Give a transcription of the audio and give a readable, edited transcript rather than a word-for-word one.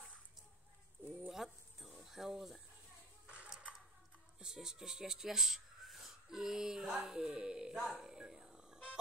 What the hell was that? Yes, yes, yes, yes, yes. Yeah.